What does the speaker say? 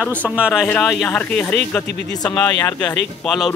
यहाँहरूसँग रहेर यहाँहरूकै हरेक गतिविधिसँग यहाँहरूकै हरेक पलहरू।